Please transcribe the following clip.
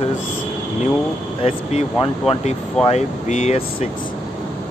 This is new SP 125 BS6.